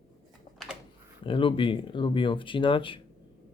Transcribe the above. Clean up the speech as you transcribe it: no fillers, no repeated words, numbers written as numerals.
Lubi ją wcinać.